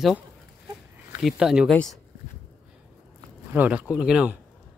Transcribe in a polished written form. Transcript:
So, kita nyo guys. Bro, dako na ginaw.